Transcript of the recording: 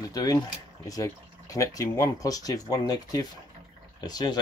They're doing is they're connecting one positive, one negative. As soon as